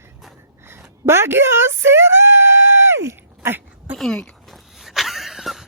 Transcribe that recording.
Baguio City! Ay, ang ingay ko.